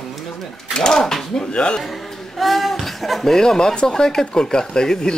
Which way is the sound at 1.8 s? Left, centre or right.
Centre.